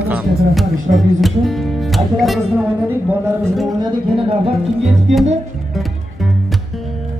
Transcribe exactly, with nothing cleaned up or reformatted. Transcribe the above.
Rahmat ishtirokingiz uchun. Akalarimiz bilan o'ynadik, bolalarimiz bilan o'ynadik. Yana navbat kimga yetib keldi?